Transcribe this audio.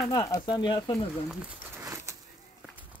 نه، اصلاً یه حرف نزن.